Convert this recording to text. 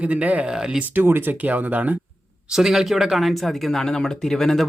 ഇതിന്റെ ലിസ്റ്റ് കൂടി ചെക്ക് ചെയ്യാവുന്നതാണ്. സോ നിങ്ങൾക്കിവിടെ കാണാൻ സാധിക്കുന്നതാണ് നമ്മുടെ തിരുവനന്തപുരം.